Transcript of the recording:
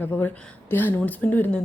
അപ്പോൾ പറയും, ദേ അനൗൺസ്മെൻറ്റ് വരുന്നത്.